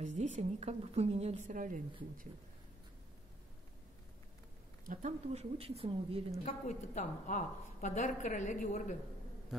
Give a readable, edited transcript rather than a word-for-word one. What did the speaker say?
А здесь они как бы поменялись ролями, получается. А там тоже очень самоуверенно. Какой-то там, подарок короля Георга.